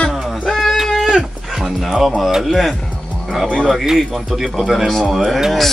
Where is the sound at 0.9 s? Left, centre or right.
Centre.